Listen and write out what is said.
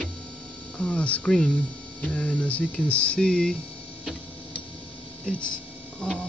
screen, and as you can see, it's all